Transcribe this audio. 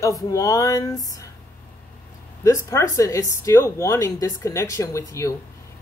Of Wands. This person is still wanting this connection with you.